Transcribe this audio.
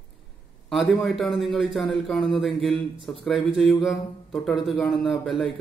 ആദ്യമായിട്ടാണ് നിങ്ങൾ ഈ ചാനൽ കാണുന്നതെങ്കിൽ സബ്സ്ക്രൈബ് ചെയ്യുക, തൊട്ടടുത്ത് കാണുന്ന ബെൽ ഐക്കൺ.